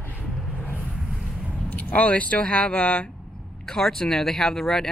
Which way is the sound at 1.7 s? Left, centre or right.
Left.